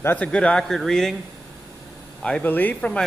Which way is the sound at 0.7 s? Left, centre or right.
Centre.